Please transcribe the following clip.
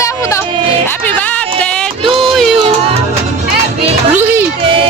Happy birthday to you Ruhi.